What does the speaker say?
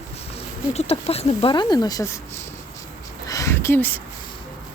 Ну, тут так пахне баранина зараз. Кимсь.